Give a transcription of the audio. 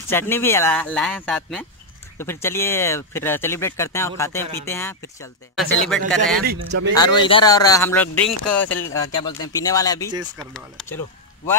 चटनी भी लाए हैं साथ में। तो फिर चलिए फिर सेलिब्रेट करते हैं और खाते हैं पीते हैं, फिर चलते हैं। सेलिब्रेट कर रहे हैं और वो इधर, और हम लोग ड्रिंक क्या बोलते हैं पीने वाले अभी। चेस करने वाले। चलो।